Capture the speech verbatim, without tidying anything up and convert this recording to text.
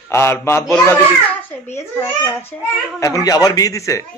আর মাতবররা যদি আসে, বিয়ে ছাড়া কি আসে? এখন কি আবার বিয়ে দিছে?